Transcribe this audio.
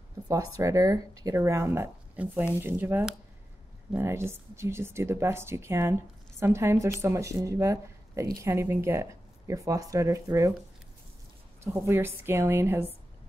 The floss threader to get around that inflamed gingiva. And then you just do the best you can. Sometimes there's so much gingiva that you can't even get your floss threader through. So hopefully your scaling has